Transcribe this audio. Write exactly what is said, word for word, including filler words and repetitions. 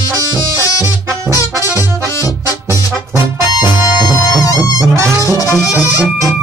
(no speech)